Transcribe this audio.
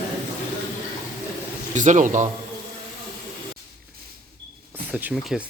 Güzel oldu ha. Saçımı kestim.